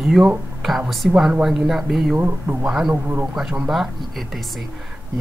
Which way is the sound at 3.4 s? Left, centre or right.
Centre.